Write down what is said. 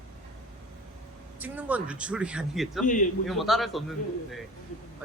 찍는 건 유출이 아니겠죠? 예, 이건 뭐 따를 수 없는. 예. 네.